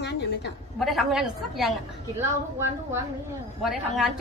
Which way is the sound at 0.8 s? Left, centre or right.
Centre.